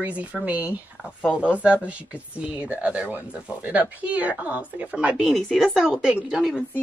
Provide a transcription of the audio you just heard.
Breezy for me. I'll fold those up. As you can see, the other ones are folded up here. Oh, I was looking for my beanie. See, that's the whole thing. You don't even see.